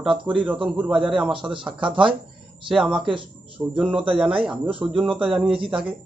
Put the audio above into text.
হঠাৎ করেই রতনপুর বাজারে আমার সাথে সাক্ষাৎ হয়। সে আমাকে সৌজন্যতা জানায়, আমিও সৌজন্যতা জানিয়েছি তাকে।